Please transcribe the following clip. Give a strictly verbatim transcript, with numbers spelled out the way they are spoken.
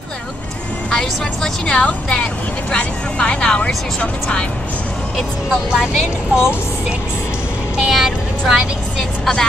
Hello. I just wanted to let you know that we've been driving for five hours. Here's show the time. It's eleven oh six, and we've been driving since about